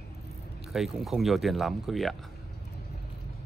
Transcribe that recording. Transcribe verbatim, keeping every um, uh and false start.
Cây cũng không nhiều tiền lắm quý vị ạ.